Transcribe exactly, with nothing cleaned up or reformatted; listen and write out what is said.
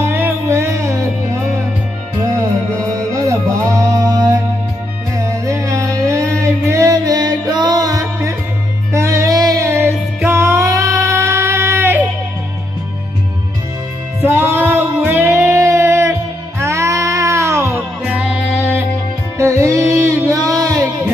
With the lullaby, and I really gone the sky. Somewhere out there, the evening.